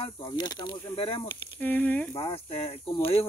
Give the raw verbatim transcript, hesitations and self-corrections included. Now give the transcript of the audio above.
Todavía estamos en veremos. Uh-huh. Va, este, como dijo.